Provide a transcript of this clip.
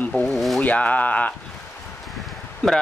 Buya.